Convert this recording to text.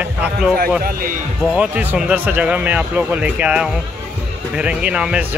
आप लोगों को बहुत ही सुंदर सा जगह मैं आप लोगों को लेके आया हूँ। भिरंगी नाम है इस।